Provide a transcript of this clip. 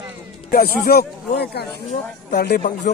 Ga·sujok. Da·alde bang·jok.